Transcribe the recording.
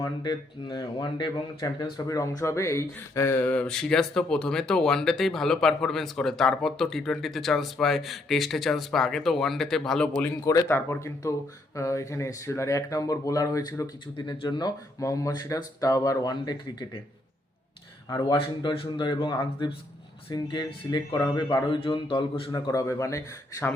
One day এবং champions ট্রফির অংশ হবে। এই সিরাজ তো প্রথমে তো ওয়ান ডেতেই ভালো পারফরমেন্স করে, তারপর তো টি-20তে চান্স পায়, টেস্টে চান্স পায়। আগে তো ওয়ান ডেতে ভালো বোলিং করে তারপর কিন্তু এখানে এসেছিলো। আর 1 নম্বর বোলার হয়েছিল কিছুদিনের জন্য মোহাম্মদ সিরাজ, তাও আবার ওয়ান ডে ক্রিকেটে। আর ওয়াশিংটন সুন্দর এবং আর্শদীপ সিংকে সিলেক্ট করা হবে, 12ই জুন দল ঘোষণা করা হবে, মানে সামনে।